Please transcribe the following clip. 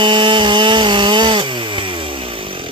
(no speech)